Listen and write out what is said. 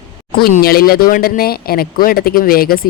കുഞ്ഞളില്ലത് കൊണ്ട് തന്നെ എനക്കും ഇടത്തേക്കും വേഗം.